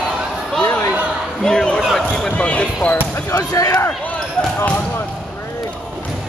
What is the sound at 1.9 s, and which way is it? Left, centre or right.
Basketball bounce, centre.